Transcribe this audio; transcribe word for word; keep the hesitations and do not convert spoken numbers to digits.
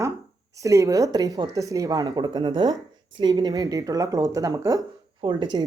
Sleeve three fourth സ്ലീവാണ് കൊടുക്കുന്നത്. സ്ലീവിന് വേണ്ടിയിട്ടുള്ള cloth നമുക്ക് ഫോൾഡ് ചെയ്ത്.